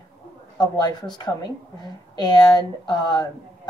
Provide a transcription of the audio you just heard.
of Life is Coming, and